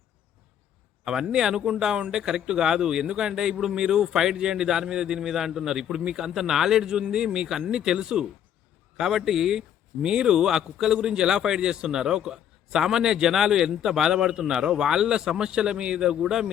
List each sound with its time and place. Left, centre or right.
1.0 s speech: centre
16.2 s speech: centre